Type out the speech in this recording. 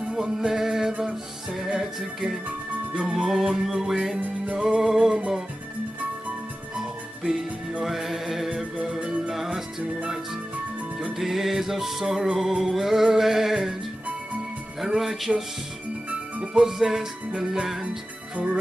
Will never set again. Your moon will wane no more. I'll be your everlasting light. Your days of sorrow will end. The righteous will possess the land forever.